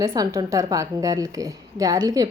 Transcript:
అనేసి అంటుంటారు పాకం గారెలకి. గారెలకి.